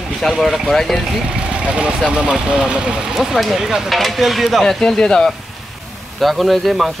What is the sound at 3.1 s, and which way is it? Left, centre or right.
Speech, centre.